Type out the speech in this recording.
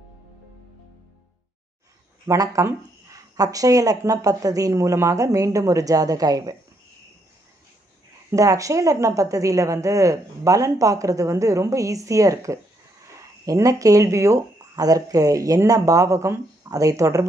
வணக்கம். அக்ஷய லக்ன பத்ததியின் மூலமாக மீண்டும் ஒரு ஜாதக ஆய்வு. இந்த அக்ஷய லக்ன பத்ததியில் பலன் பார்க்குறது ரொம்ப ஈஸியாக இருக்குது. என்ன கேள்வியோ அதற்கு என்ன பாவகம், அதை தொடர்பு.